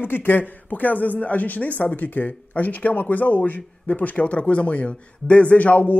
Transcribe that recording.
Que quer, porque às vezes a gente nem sabe o que quer. A gente quer uma coisa hoje, depois quer outra coisa amanhã. Deseja algo.